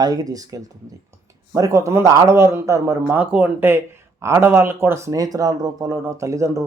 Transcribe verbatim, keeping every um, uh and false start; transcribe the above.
స్థాయికి తీసుకెళ్తుంది. మరి కొంతమంది ఆడవారు ఉంటారు. మరి మాకు అంటే ఆడవాళ్ళకు కూడా స్నేహితురాల రూపంలోనో తల్లిదండ్రుల.